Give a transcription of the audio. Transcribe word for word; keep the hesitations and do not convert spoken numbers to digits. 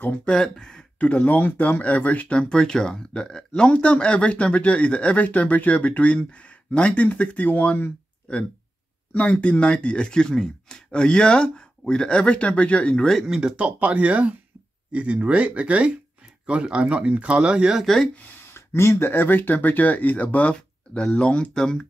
compared to the long-term average temperature. The long-term average temperature is the average temperature between nineteen sixty-one and nineteen ninety, excuse me. A year with the average temperature in red means the top part here is in red, okay? Because I'm not in color here, okay? Means the average temperature is above the long-term